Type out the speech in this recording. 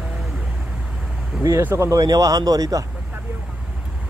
Vi eso cuando venía bajando ahorita.